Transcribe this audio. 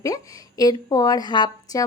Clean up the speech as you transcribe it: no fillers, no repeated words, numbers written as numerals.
এরপর হাফ চা।